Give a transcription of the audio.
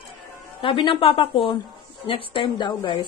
Sabi ng papa ko, next time daw guys,